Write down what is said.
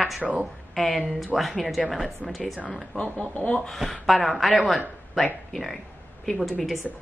Natural. And well, I mean, I do have my lips and my teeth done, like, what? But I don't want, like, you know, people to be disappointed.